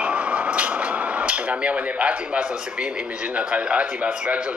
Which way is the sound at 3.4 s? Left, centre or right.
Right.